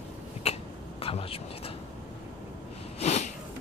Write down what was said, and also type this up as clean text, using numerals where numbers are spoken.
이렇게 감아줍니다.